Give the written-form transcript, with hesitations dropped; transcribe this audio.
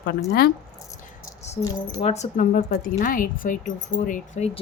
பண்ணுங்கள். So WhatsApp number பார்த்தீங்கன்னா 852485.